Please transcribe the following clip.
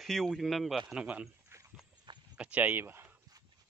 ខៀវជាងហ្នឹងបាទហ្នឹងបានកចៃបាទ។